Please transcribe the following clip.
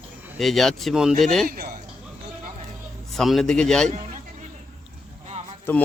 এই যাচ্ছি মন্দিরে, সামনের দিকে যাই। তো।